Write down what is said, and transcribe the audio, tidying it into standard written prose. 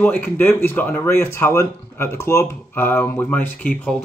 What he can do, he's got an array of talent at the club. We've managed to keep hold